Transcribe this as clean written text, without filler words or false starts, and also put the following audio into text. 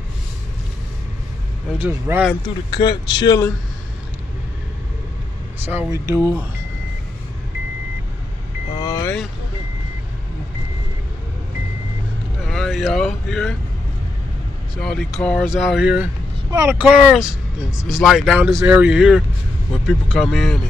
I'm just riding through the cut, chilling. That's how we do. All right. All right, y'all, here. See all these cars out here. A lot of cars. It's like down this area here where people come in.